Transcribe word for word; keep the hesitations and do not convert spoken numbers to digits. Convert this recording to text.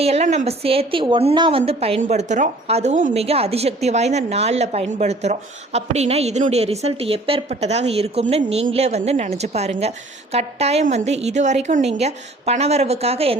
இதையெல்லாம் நம்ம சேர்த்து ஒன்றா வந்து பயன்படுத்துகிறோம். அதுவும் மிக அதிசக்தி வாய்ந்த நாளில் பயன்படுத்துகிறோம். அப்படின்னா இதனுடைய ரிசல்ட் எப்பேற்பட்டதாக இருக்கும்னு நீங்களே வந்து நினச்சி பாருங்கள். கட்டாயம் வந்து இது வரைக்கும் நீங்கள் பணவரவுக்காக.